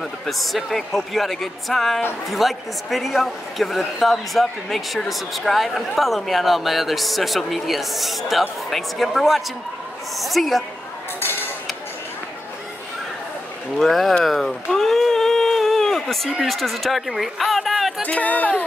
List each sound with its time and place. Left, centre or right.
0.0 s speech: centre
11.1 s cutlery: left
13.7 s speech: centre
14.2 s a sound: centre
16.3 s speech: centre
18.2 s speech: left